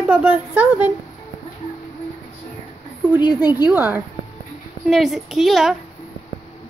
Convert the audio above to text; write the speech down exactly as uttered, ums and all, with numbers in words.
Bubba Sullivan. Who do you think you are? And there's Keela.